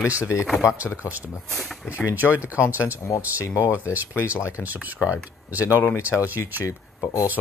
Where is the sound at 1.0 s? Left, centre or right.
Right.